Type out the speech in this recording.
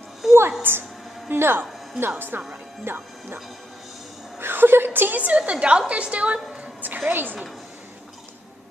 What? No, no, it's not right. No, no. Do you see what the doctor's doing? It's crazy.